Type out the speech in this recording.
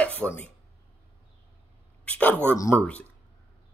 For me. Spell the word mercy.